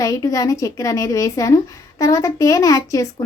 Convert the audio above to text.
లైట్గానే చక్కెర అనేది వేసాను. తర్వాత తేనె యాడ్ చేసుకున్నాను.